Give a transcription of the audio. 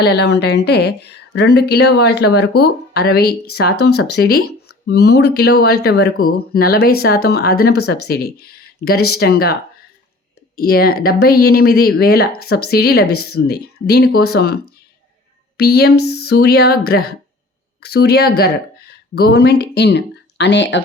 ఎలా ఉంటాయంటే 2 కిలో వాల్ట్ల వరకు 60% సబ్సిడీ, 3 కిలో వాల్ట్ల వరకు 40% అదనపు సబ్సిడీ, గరిష్టంగా 78,000 సబ్సిడీ లభిస్తుంది. దీనికోసం PM Surya Ghar government in అనే.